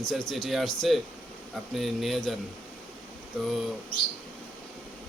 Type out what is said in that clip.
চিঠি আসছে, আপনি নিয়ে যান। তো।